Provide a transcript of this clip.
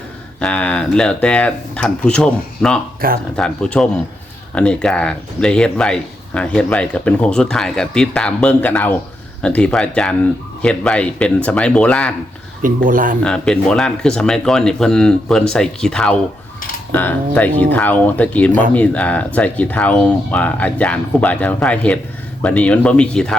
แล้วแต่ท่านผู้ชมเนาะ ครับ ท่านผู้ชม อันนี้ก็ได้เฮ็ดไว้เฮ็ดไว้ก็เป็นโค้งสุดท้ายก็ติดตามเบิ่งกันเอาอันที่พระอาจารย์เฮ็ดไว้เป็นสมัยโบราณ เป็นโบราณ เป็นโบราณคือสมัยก่อนนี่เพิ่นใส่ขี้เถ้าใส่ขี้เถ้าตะกี้บ่มีใส่ขี้เถ้าอาจารย์ครูบาอาจารย์พาเฮ็ดบัดนี้มันบ่มีขี้เถ้า